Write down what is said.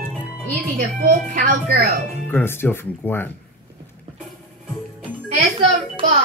You need a full cowgirl. I'm gonna steal from Gwen. It's a